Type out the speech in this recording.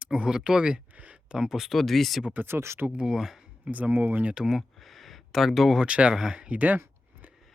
Гуртові, там по 100, 200, по 500 штук було замовлення, тому так довго черга йде.